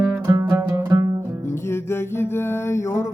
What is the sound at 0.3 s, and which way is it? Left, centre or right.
Music, right.